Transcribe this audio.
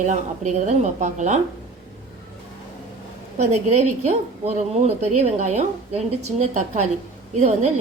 அப்படிங்கிறத நம்ம பார்க்கலாம். இப்போ இந்த கிரேவிக்கு ஒரு 3 பெரிய வெங்காயம், 2 சின்ன தக்காளி, இதை வந்து.